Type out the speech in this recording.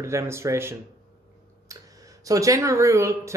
The demonstration. So general rule to